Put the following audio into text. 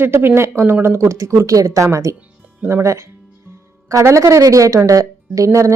ഇട്ട് പിന്നെ ഒന്നും കൂടെ ഒന്ന് കുറുക്കി എടുത്താൽ മതി. നമ്മുടെ കടലക്കറി റെഡി ആയിട്ടുണ്ട്. ഡിന്നറിന്.